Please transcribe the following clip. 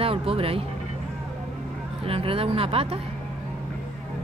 El pobre ahí. Se le enreda una pata.